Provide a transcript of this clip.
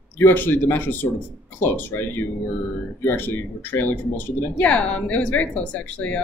The match was sort of close, right? You actually were trailing for most of the day? Yeah, it was very close, actually.